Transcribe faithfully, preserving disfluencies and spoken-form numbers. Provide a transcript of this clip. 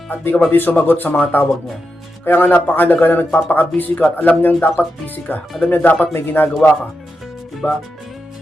At di ka mabilis sumagot sa mga tawag niya. Kaya nga napakahalaga na nagpapaka-busy ka at alam niyang dapat busy ka. Alam niya dapat may ginagawa ka. Diba?